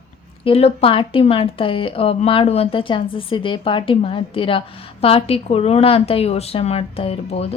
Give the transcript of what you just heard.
ಎಲ್ಲೋ party ಮಾಡುವಂಥ chances ಇದೆ. Party ಮಾಡ್ತೀರಾ, ಪಾರ್ಟಿ ಕೊಡೋಣ ಅಂತ ಯೋಚನೆ ಮಾಡ್ತಾ ಇರ್ಬೋದು.